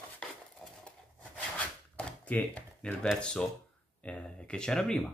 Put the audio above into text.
che nel verso che c'era prima.